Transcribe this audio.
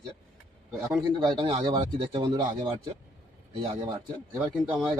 তো এখন কিন্তু গাড়িটা আমি আগে বাড়াচ্ছি, দেখছো বন্ধুরা আগে বাড়ছে, এই আগে বাড়ছে। এবার কিন্তু আমার।